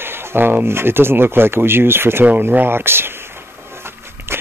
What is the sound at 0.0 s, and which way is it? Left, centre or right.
Speech, right.